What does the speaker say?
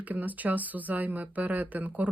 Скільки в нас часу займе перетин кордону.